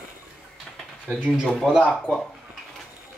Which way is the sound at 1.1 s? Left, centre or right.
Centre.